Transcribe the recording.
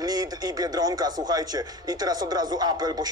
Lidl i Biedronka, słuchajcie. I teraz od razu apel, bo się